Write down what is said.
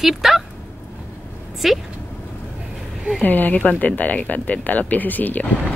Egipto? ¿Sí? Mira qué contenta, mira qué contenta, los piececillos.